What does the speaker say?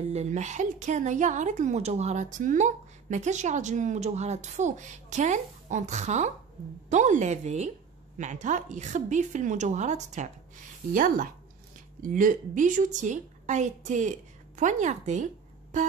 المحل كان يعرض المجوهرات. Non، ما كانش يعرض المجوهرات، faux. كان en train d'enlever، معناتها يخبي في المجوهرات تاعو. يلا، le bijoutier a été poignardé.